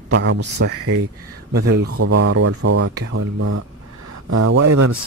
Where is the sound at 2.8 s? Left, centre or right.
Right.